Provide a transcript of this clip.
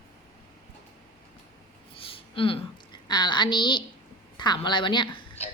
แล้วอันนี้ถามอะไรวะเนี่ย